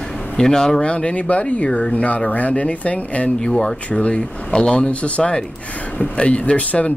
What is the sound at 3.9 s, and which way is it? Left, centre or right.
Speech, left.